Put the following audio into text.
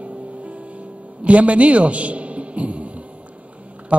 Bienvenidos.